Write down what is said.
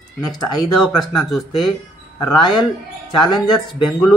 Next ఐదవ ప్రశ్న చూస్తే రాయల్ ఛాలెంజర్స్ బెంగళూరు.